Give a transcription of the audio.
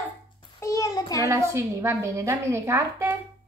Io lo tengo. Lo lasci lì, va bene, dammi le carte.